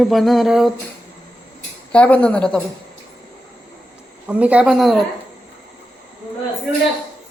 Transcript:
बनवणार आहोत. काय बनवणार आहोत आपण? मम्मी, काय बनवणार आहोत? नूडल्स.